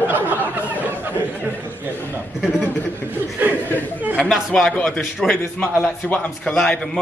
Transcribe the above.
And that's why I gotta destroy this matter like two atoms collide and